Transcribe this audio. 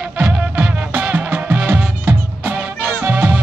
(no speech)